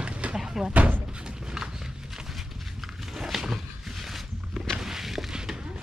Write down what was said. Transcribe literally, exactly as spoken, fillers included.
Buat.